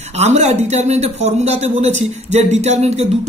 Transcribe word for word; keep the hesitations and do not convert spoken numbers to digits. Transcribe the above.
আমরা ডিটারমিনেন্টের ফর্মুলাতে বলেছি যে ডিটারমিনেন্টকে দুটো।